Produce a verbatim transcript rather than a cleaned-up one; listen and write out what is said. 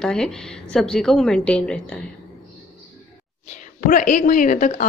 है सब्ज़ी का वो मेंटेन रहता है। पूरा एक महीने तक।